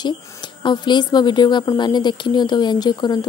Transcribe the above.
ଆଉ ପ୍ଲିଜ୍ ମୋ ଭିଡ଼ିଓକୁ ଆପଣମାନେ ଦେଖିନିଅନ୍ତୁ ଆଉ ଏନ୍ଜୟ କରନ୍ତୁ।